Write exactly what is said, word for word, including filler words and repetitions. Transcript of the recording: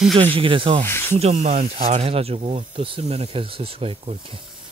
충전식이라서 충전만 잘 해가지고 또 쓰면은 계속 쓸 수가 있고 이렇게.